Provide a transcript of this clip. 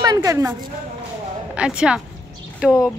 बंद करना। अच्छा तो।